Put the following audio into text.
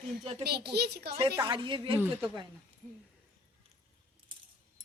তিন চারটে কুকুর, সে তাড়িয়ে বের করতে পারে না।